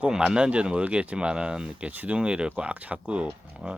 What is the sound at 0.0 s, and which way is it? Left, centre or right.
Speech, centre.